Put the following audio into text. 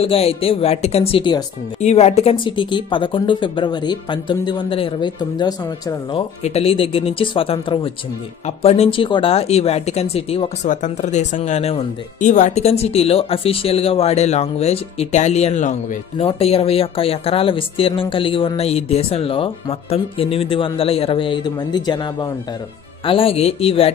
గా అయితే Vatican city వస్తుంది. ఈ వాటికన్ సిటీకి 11 ఫిబ్రవరి 1929 సంవత్సరంలో ఇటలీ దగ్గర నుంచి స్వతంత్రం వచ్చింది. అప్పటి నుంచి కూడా ఈ వాటికన్ సిటీ ఒక స్వతంత్ర దేశంగానే ఉంది. ఈ వాటికన్ సిటీలో అఫీషియల్ గా వాడే language Italian language. 121 ఎకరాల విస్తీర్ణం కలిగి ఉన్న ఈ దేశంలో మొత్తం 825 మంది జనాభా ఉంటారు. అలాగే ఈ